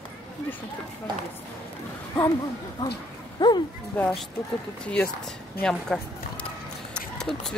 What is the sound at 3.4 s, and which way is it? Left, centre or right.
Speech, left.